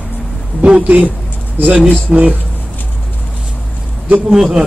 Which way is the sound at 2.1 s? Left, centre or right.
Centre.